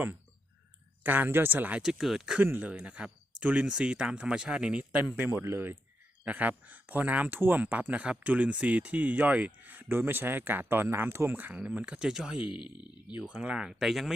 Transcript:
ม การย่อยสลายจะเกิดขึ้นเลยนะครับ จุลินทรีย์ตามธรรมชาติในนี้เต็มไปหมดเลย นะครับ พอน้ำท่วมปั๊บนะครับ จุลินทรีย์ที่ย่อยโดยไม่ใช้อากาศตอนน้ำท่วมขังเนี่ยมันก็จะย่อย อยู่ข้างล่าง แต่ยังไม่